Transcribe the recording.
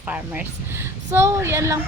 Farmers. So, yan lang.